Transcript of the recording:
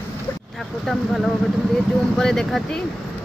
ঠাকুরটা আমি ভালোভাবে তোমাদেরকে জুম করে দেখাচ্ছি।